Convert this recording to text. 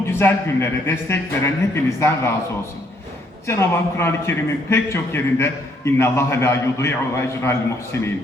Güzel günlere destek veren hepinizden razı olsun. Cenab-ı Hak Kur'an-ı Kerim'in pek çok yerinde اِنَّ اللّٰهَ لَا يُضِيعُ اَجْرَ الْمُحْسِنِينَ.